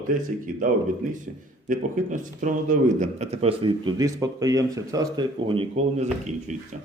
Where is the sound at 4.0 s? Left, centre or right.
Centre.